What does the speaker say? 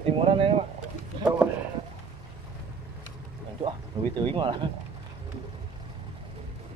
Timuran ya, Pak. Itu ah, lebih teuing malah.